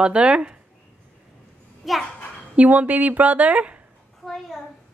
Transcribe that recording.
Brother? Yeah. You want baby brother? Koya.